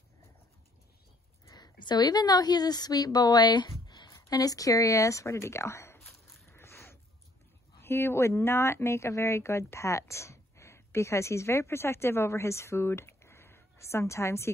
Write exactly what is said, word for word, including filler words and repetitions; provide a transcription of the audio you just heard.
So even though he's a sweet boy and is curious, where did he go? He would not make a very good pet because he's very protective over his food. Sometimes he